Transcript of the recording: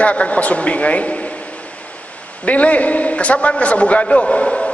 Kag pasumbingay? Dili, kasaban ka sa abogado.